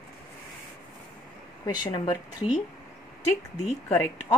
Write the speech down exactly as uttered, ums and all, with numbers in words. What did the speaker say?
Question number three. Tick the correct